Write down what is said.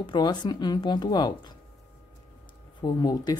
O próximo, um ponto alto. Formou o terceiro.